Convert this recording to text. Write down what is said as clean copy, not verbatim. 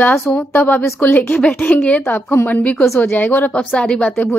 उदास हो तब आप इसको लेके बैठेंगे तो आपका मन भी खुश हो जाएगा और आप सारी बातें भूल।